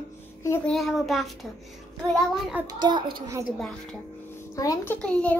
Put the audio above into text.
And you're going to have a bathtub. But that one up there also has a bathtub. Now let me take a little.